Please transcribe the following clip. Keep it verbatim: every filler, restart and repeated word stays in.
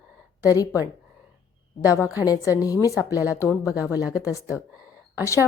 तरी पण दवाखान्याचं नेहमीच आपल्याला तोंड बघावं लागत असतं. अशा.